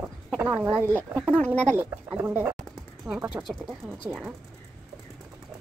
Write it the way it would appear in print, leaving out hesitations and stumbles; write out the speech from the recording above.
പെട്ടെന്ന് ഉണങ്ങുന്നതല്ലേ, അതുകൊണ്ട് ഞാൻ കുറച്ച് കുറച്ചെടുത്തിട്ട് ചെയ്യണം.